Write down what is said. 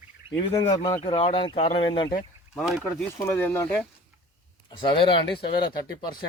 ఈ విధంగా మనకు రావడానికి కారణం ఏంటంటే మనం ఇక్కడ తీసుకున్నది ఏంటంటే సవేరా అండి. సవేరా 30%